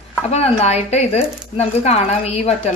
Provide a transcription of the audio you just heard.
അപ്പോൾ നന്നായിട്ട് ഇത് നമുക്ക് കാണാം, ഈ വറ്റൽ.